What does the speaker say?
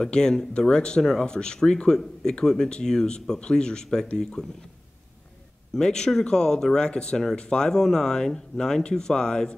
Again, the Rec Center offers free equipment to use, but please respect the equipment. Make sure to call the Racquet Center at 509-925.